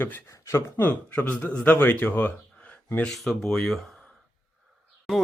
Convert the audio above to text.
Щоб здавити його між собою. Ну,